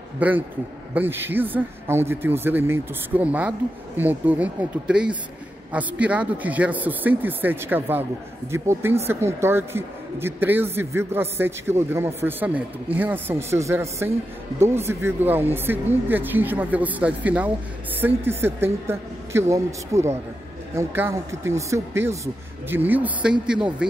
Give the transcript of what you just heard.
Branco Banshisa, onde tem os elementos cromados, com motor 1.3 aspirado que gera seus 107 cavalos de potência com torque de 13,7 kgfm. Em relação ao seu 0 a 100, 12,1 segundos e atinge uma velocidade final 170 km por hora. É um carro que tem o seu peso de 1.190